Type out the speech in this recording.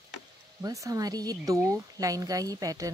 बस हमारी ये 2 लाइन का ही पैटर्न।